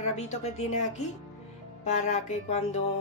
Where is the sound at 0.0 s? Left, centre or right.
Centre.